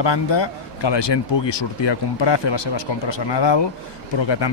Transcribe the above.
Banda, que la gent pugui sortir a comprar, fer les seves compres a Nadal, però que també